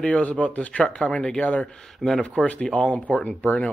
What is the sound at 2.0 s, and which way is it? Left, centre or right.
Speech, centre.